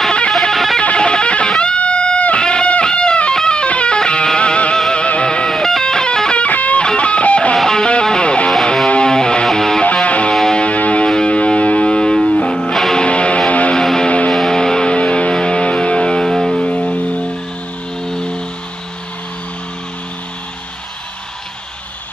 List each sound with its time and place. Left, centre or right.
0.4 s music: centre
0.8 s music: centre
4.7 s music: centre
5.0 s music: left
5.5 s music: centre
6.4 s music: left
7.5 s music: centre
10.0 s music: left
10.3 s music: centre
10.6 s music: left
14.3 s music: centre
16.6 s music: left